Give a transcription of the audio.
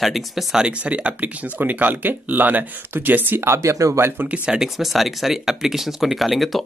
Settings में सारी की सारी एप्लीकेशंस को निकाल के लाना है। तो जैसे ही आप भी अपने मोबाइल फोन की सेटिंग्स में सारी की सारी एप्लीकेशंस को निकालेंगे तो